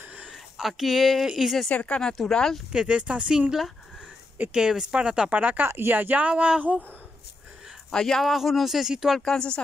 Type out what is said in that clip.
Aquí hice cerca natural, que es de esta cingla, que es para tapar acá. Y allá abajo, no sé si tú alcanzas a